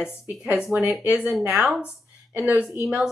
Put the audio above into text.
Because when it is announced and those emails